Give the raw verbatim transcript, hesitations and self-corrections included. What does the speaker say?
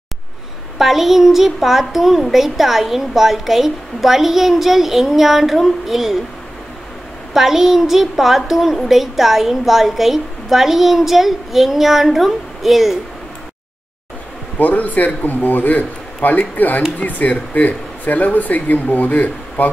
பழியின்றிப் பாத்தூண் உடைத்தாயின் வாழ்க்கை வலியெஞ்சல் எஞ்ஞான்றும் இல். பழியின்றிப் பாத்தூண் உடைத்தாயின் வாழ்க்கை வலியெஞ்சல் எஞ்ஞான்றும் இல். பொருள் சேர்க்கும்போது பழிக்கு அஞ்சிச் சேர்த்து, செலவு செய்யும்போது.